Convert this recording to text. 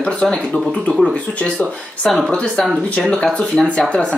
Persone che dopo tutto quello che è successo stanno protestando dicendo: cazzo, finanziate la sanità.